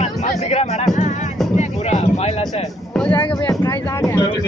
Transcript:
मस्त दिख रहा है मैडम, पूरा ऑयल आता है। हो जाएगा भैया, प्राइस आ गया।